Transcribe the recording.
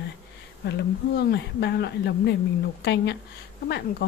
Và nấm hương này, ba loại nấm để mình nấu canh ạ. Các bạn có.